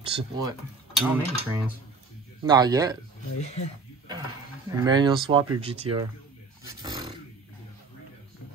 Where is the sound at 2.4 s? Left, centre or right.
Centre.